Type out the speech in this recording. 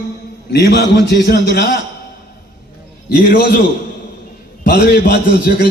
నియామకం చేసినందున ఈరోజు పదవీ బాధ్యత.